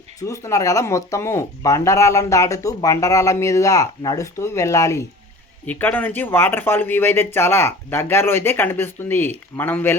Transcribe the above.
చూస్తున్నారు కదా, మొత్తము బండరాలను దాటుతూ బండరాల మీదుగా నడుస్తూ వెళ్ళాలి. ఇక్కడ నుంచి water fall view అయితే చాలా దగ్గరలో అయితే కనిపిస్తుంది. మనం.